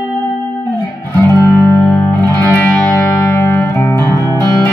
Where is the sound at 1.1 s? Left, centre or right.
Left.